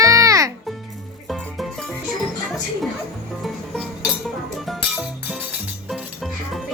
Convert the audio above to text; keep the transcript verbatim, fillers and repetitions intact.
হ্যাঁ।